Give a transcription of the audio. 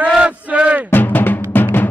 FC.